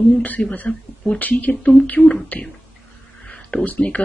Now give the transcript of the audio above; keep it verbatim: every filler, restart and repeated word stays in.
ऊँट से वजह पूछी कि तुम क्यों रोते हो? तो उसने कहा।